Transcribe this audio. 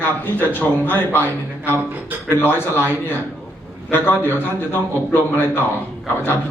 ครับที่จะชงให้ไปเนี่ยนะครับ เป็น100สไลด์เนี่ย แล้วก็เดี๋ยวท่านจะต้องอบรมอะไรต่อกับอาจารย์